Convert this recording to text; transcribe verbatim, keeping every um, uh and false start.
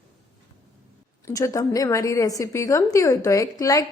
જો તમને મારી રેસીપી ગમતી હોય તો એક લાઈક.